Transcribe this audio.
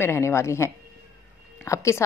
रहने वाली हैं। आपके साथ।